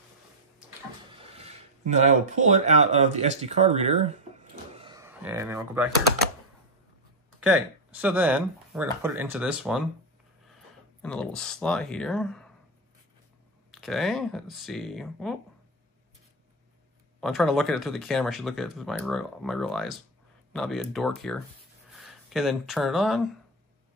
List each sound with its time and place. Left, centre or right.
1.1 s speech: centre
4.7 s a sound: centre
7.4 s speech: centre
11.0 s speech: centre
13.7 s speech: centre
17.2 s speech: centre